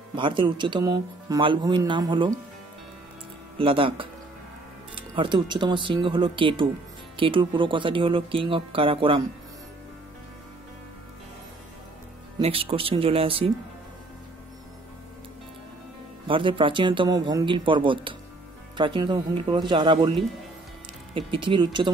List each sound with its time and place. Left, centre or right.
0.1 s speech: centre
3.5 s speech: centre
12.4 s speech: centre
16.3 s speech: centre